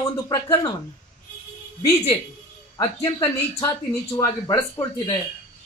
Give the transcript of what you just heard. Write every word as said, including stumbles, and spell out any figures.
ಒಂದು ಪ್ರಕರಣವನ್ನು ಬಿಜೆಪಿ ಅತ್ಯಂತ ನೀಚಾತಿ ನೀಚವಾಗಿ ಬಳಸ್ಕೊಳ್ತಿದೆ.